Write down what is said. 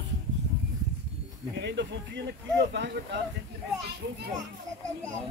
Wir reden da von 400 Kilo auf 1 Quadratzentimeter Druck.